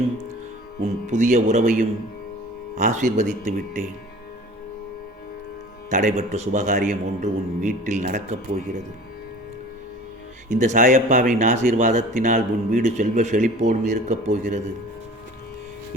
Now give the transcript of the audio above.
உன் புதிய உறவையும் ஆசீர்வதித்து விட்டேன். தடைபெற்ற சுபகாரியம் ஒன்று உன் வீட்டில் நடக்கப் போகிறது. இந்த சாய்பாபாவின் ஆசீர்வாதத்தினால் உன் வீடு செல்வ செழிப்போடும் இருக்கப் போகிறது.